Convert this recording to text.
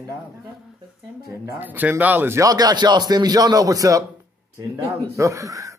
$10. $10. Y'all got y'all stimmies. Y'all know what's up. $10.